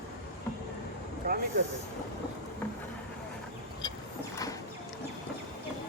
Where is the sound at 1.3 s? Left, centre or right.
Right.